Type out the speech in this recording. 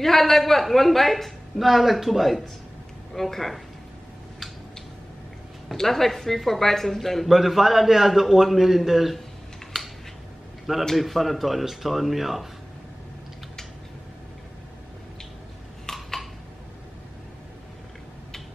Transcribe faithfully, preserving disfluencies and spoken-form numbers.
You had like what, one bite? No, I had like two bites. Okay. That's like three, four bites is done. But the fact that they have the oatmeal in there, not a big fan at all, just turned me off.